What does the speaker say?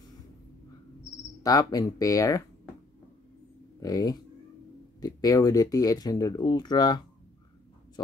Tap and pair. Okay. Pair with the T800 Ultra. So